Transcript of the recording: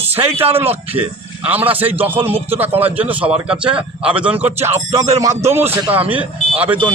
সেইটার লক্ষ্যে আমরা সেই দখল মুক্তটা করার জন্য সবার কাছে আবেদন করছি। আপনাদের মাধ্যমেও সেটা আমি আবেদন।